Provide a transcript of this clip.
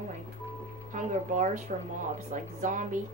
Like hunger bars for mobs, like zombie.